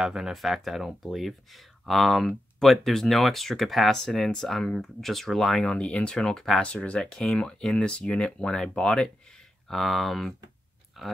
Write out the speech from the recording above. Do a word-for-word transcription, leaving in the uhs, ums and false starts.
Have an effect, I don't believe. Um, but there's no extra capacitance. I'm just relying on the internal capacitors that came in this unit when I bought it. Um,